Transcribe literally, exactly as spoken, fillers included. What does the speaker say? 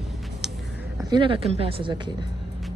I feel like I can pass as a kid.